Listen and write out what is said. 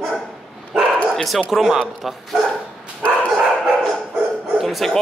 Esse é o cromado, tá? Então não sei qual.